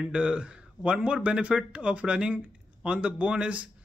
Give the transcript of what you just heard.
And one more benefit of running on the bone is